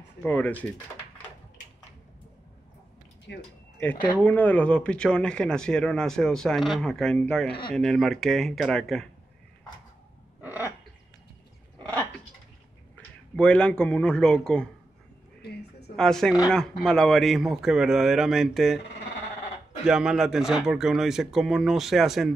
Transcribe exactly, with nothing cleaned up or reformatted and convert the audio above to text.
Pobrecito. Este es uno de los dos pichones que nacieron hace dos años acá en, la, en el Marqués, en Caracas. Vuelan como unos locos. Hacen unos malabarismos que verdaderamente llaman la atención porque uno dice, ¿cómo no se hacen